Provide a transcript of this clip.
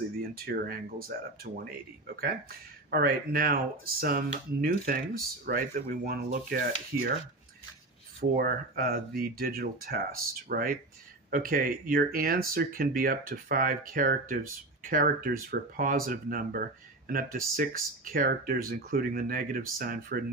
The interior angles add up to 180, okay? All right, now some new things, right, that we want to look at here for the digital test, right? Okay, your answer can be up to 5 characters for a positive number and up to 6 characters, including the negative sign, for a